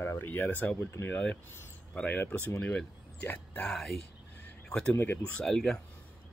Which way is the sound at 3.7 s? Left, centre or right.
Centre.